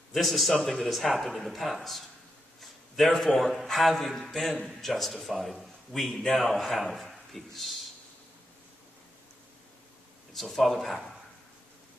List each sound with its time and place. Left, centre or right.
0.1 s speech: centre
2.6 s a sound: centre
3.5 s speech: centre
10.3 s speech: centre